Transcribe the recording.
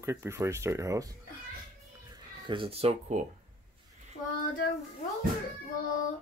Quick before you start your house. Because it's so cool. Well, the roller.